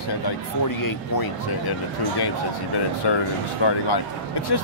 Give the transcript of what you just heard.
Had like 48 points in the two games since he's been inserted in the starting line. It's just